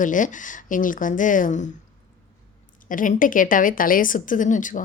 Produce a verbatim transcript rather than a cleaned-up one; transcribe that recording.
எங்களுக்கு வந்து ரெண்ட்டு கேட்டாவே தலையை சுற்றுதுன்னு வச்சுக்கோங்க.